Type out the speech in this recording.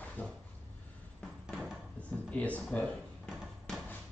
This is a square.